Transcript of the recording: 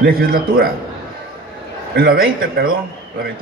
Legislatura. En la 20, perdón, la 21.